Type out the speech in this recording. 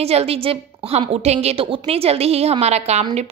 जल्दी जब हम उठेंगे तो उतनी जल्दी ही हमारा काम निपट।